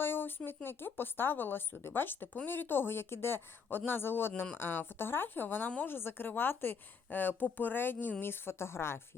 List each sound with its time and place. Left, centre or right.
0.0 s a woman's voice: left